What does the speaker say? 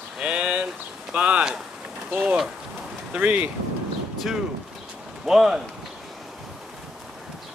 And 5, 4, 3, 2, 1.